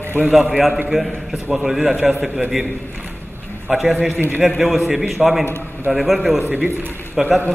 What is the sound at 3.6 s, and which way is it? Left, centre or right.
A man's voice, centre.